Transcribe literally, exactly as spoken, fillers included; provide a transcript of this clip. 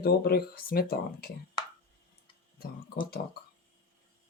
Добрих сметанки. Так, отак.